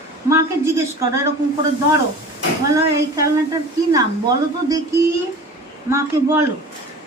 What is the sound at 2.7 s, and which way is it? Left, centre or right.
A woman's voice, centre.